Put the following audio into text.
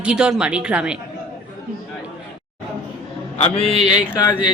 গিদরমারি গ্রামে। আমি এই কাজ।